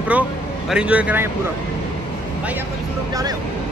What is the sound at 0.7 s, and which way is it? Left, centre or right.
Speech, centre.